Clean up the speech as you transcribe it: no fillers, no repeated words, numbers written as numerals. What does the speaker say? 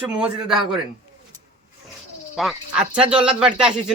মসজিদে দেখা করেন। আচ্ছা, জল্লাদ বাড়িতে আসিস।